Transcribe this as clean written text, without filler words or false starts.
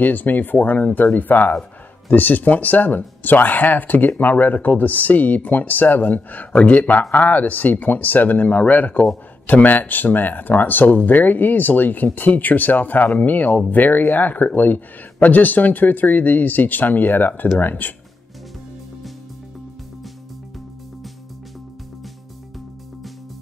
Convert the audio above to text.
Gives me 435. This is 0.7. So I have to get my reticle to see 0.7 or get my eye to see 0.7 in my reticle to match the math. All right? So very easily you can teach yourself how to mil very accurately by just doing 2 or 3 of these each time you head out to the range.